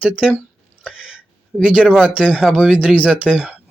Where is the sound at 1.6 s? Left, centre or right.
Centre.